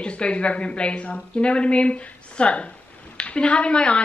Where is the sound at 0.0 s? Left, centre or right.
Left.